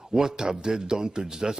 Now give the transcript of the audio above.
What have they done to deserve?